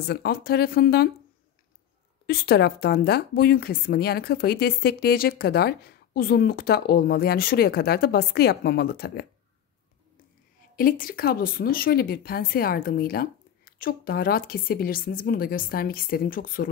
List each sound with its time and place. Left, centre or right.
0.0 s a woman's voice: left
2.2 s a woman's voice: left
10.8 s a woman's voice: left